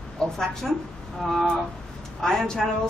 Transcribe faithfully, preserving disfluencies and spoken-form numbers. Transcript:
Olfaction, uh, ion channels.